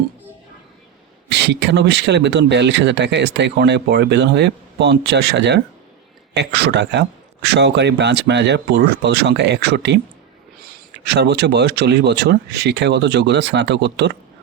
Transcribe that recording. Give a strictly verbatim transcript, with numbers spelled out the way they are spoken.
শিক্ষানবিশকালে বেতন বিয়াল্লিশ হাজার টাকা, স্থায়ীকরণের পরে বেতন হবে পঞ্চাশ হাজার একশো টাকা। সহকারী ব্রাঞ্চ ম্যানেজার পুরুষ, পদসংখ্যা একশোটি, সর্বোচ্চ বয়স চল্লিশ বছর, শিক্ষাগত যোগ্যতা স্নাতকোত্তর।